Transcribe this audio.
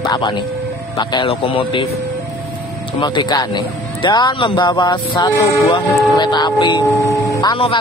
Apa nih? Pakai lokomotif kemerdekaan nih, dan membawa satu buah kereta api Panorama.